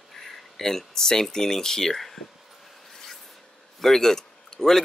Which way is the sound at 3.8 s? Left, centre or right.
Centre.